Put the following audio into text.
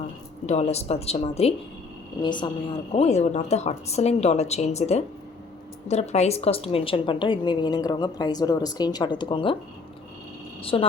Dollars பதிச்ச மாதிரி. இதுவுமே செம்மையாக இருக்கும். இது one of the hot selling dollar chains இது. இதோட price cost mention பண்ணுறேன். இதுவுமே வேணுங்கிறவங்க ப்ரைஸோட ஒரு ஸ்க்ரீன்ஷாட் எடுத்துக்கோங்க. ஸோ நான்.